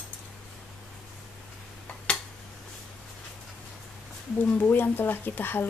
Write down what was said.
Bumbu yang telah kita